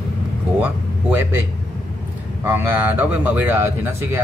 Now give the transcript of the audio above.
Của UEFI. Còn đối với MBR thì nó sẽ ra.